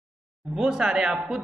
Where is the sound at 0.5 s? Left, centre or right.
Centre.